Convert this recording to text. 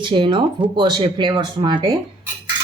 છે એનો ભૂકો છે ફ્લેવર્સ માટે.